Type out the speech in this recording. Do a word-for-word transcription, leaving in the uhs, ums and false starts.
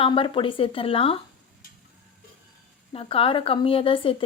சாம்பார் பொடி சேர்த்துடலாம். நான் காரம் கம்மியாக தான் சேர்த்து.